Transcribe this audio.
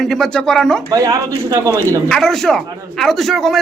ডিম বাচ্চা করানো। ভাই, আরো 200 টাকা কমাই দিলাম। 1800, আরো 200 টাকা কমাই।